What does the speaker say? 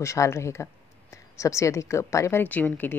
खुशहाल रहेगा। सबसे अधिक पारिवारिक जीवन के लिए।